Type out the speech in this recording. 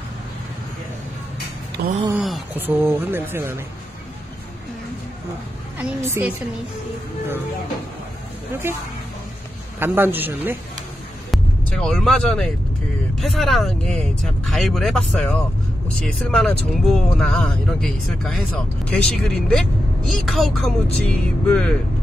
아, 고소한 냄새 나네. อันนี้มี Seed. Sesame seed. 이렇게 반반 주셨네. 제가 얼마 전에 그 태사랑에 제가 가입을 해봤어요. 혹시 쓸만한 정보나 이런 게 있을까 해서 게시글인데 이 카우카무집을.